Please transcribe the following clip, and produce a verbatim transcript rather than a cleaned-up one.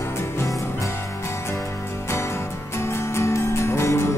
(no speech)